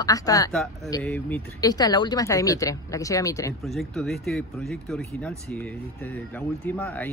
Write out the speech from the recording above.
Hasta Mitre. Esta es la última, es la de Mitre, la que llega a Mitre. El proyecto de este proyecto original, sí, esta es la última. Hay